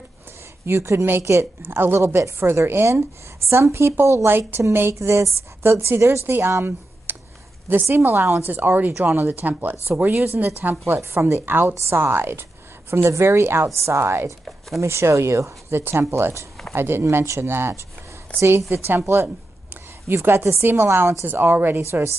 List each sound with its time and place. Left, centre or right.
0.7 s a woman's voice: right
1.6 s speech: right
2.1 s a woman's voice: right
4.3 s speech: right
5.0 s a woman's voice: right
11.0 s a woman's voice: right
11.4 s a woman's voice: right
15.8 s speech: right
17.0 s a woman's voice: right